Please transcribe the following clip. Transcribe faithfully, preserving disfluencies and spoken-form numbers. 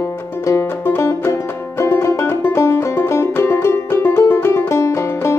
(no speech)